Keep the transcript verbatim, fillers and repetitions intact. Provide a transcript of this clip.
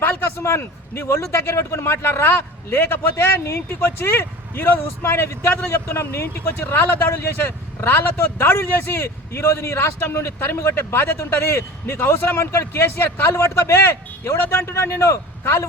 బాల్క సుమన్, నీ ఒళ్ళు దగ్గర పెట్టుకుని మాట్లాడరా. లేకపోతే నీ ఇంటికి వచ్చి, ఈరోజు ఉస్మానియా విద్యార్థులు చెప్తున్నాం, నీ ఇంటికి వచ్చి రాళ్ల దాడులు చేసే రాళ్లతో దాడులు చేసి ఈరోజు నీ రాష్ట్రం నుండి తరిమి కొట్టే బాధ్యత ఉంటుంది. నీకు అవసరం అనుకోని కేసీఆర్ కాళ్ళు పట్టుకోబే. ఎవడొద్దు అంటున్నాడు నేను కాళ్ళు.